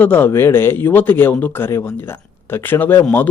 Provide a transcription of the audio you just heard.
ವೇಳೆ ಯುವತಿಗೆ ಒಂದು ಕರೆ ಬಂದಿದೆ. ತಕ್ಷಣವೇ ಮಧು.